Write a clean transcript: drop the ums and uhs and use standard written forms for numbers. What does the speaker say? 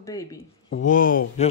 Baby. Wow, ja.